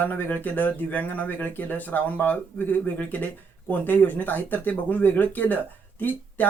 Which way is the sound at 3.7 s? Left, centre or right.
Left.